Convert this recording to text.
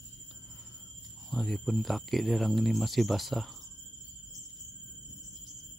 Lagipun kaki dorang ini masih basah.